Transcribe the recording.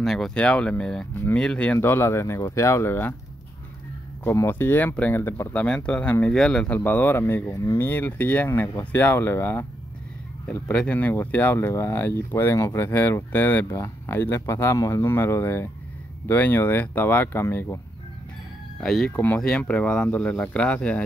Negociable, miren, $1,100 negociable, ¿verdad? Como siempre en el departamento de San Miguel, El Salvador, amigo, 1100 negociable, ¿verdad? El precio es negociable, ¿verdad? Allí pueden ofrecer ustedes, ¿verdad? Ahí les pasamos el número de dueño de esta vaca, amigo. Allí, como siempre, va dándole las gracias.